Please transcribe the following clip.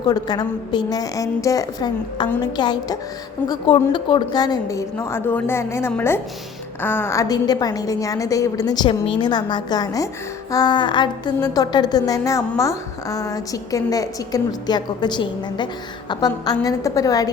കൊടുക്കണം. പിന്നെ എന്റെ ഫ്രണ്ട് അങ്ങനെയൊക്കെ ആയിട്ട് നമുക്ക് കൊണ്ട് കൊടുക്കാനുണ്ടായിരുന്നു. അതുകൊണ്ട് തന്നെ നമ്മൾ അതിന്റെ പണിയിൽ ഞാനിത് ഇവിടുന്ന് ചെമ്മീൻ നന്നാക്കുകയാണ്. അടുത്തുനിന്ന് തൊട്ടടുത്തുനിന്ന് തന്നെ അമ്മ ചിക്കൻ വൃത്തിയാക്കുകയൊക്കെ ചെയ്യുന്നുണ്ട്. അപ്പം അങ്ങനത്തെ പരിപാടി.